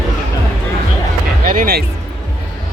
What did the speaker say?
Very nice.